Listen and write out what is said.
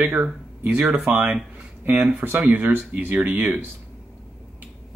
Bigger, easier to find, and for some users, easier to use.